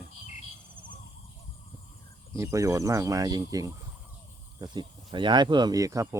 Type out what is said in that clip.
มีประโยชน์มากมายจริงๆก็สิขยายเพิ่มอีกครับผม